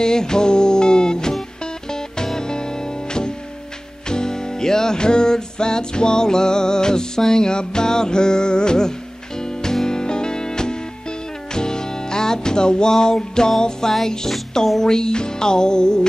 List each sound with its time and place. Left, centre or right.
0.0 s music: left